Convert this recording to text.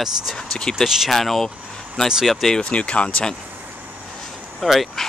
To keep this channel nicely updated with new content. Alright.